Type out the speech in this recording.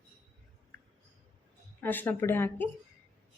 ಅರಿಶಿನ ಪುಡಿ ಹಾಕಿ.